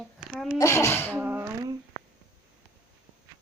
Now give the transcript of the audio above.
Kamerą.